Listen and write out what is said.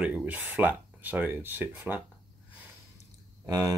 It was flat, so it'd sit flat.